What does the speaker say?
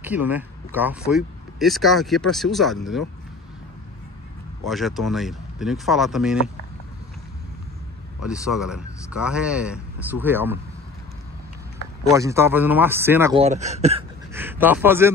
Aquilo, né? O carro foi... Esse carro aqui é pra ser usado, entendeu? Ó a jetona aí. Não tem nem o que falar também, né? Olha só, galera. Esse carro é surreal, mano. Pô, a gente tava fazendo uma cena agora. Tava fazendo.